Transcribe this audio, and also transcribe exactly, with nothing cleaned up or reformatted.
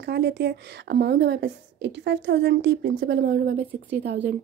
निकाल लेते हैं। अमाउंट हमारे पास eighty five thousand थी, प्रिंसिपल अमाउंट हमारे पास सिक्सटी थाउजेंड।